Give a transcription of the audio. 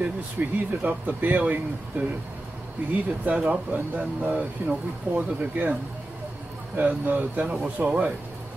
Did is we heated up the bearing, we heated that up, and then we poured it again, and then it was all right.